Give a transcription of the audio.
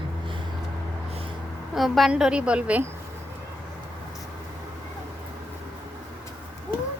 ও বান্ডরি বলবে।